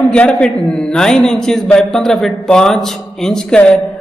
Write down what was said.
11 feet 9 inches by 15 feet 5 inch का है।